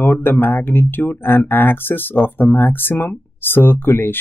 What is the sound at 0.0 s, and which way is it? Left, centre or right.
Speech, left.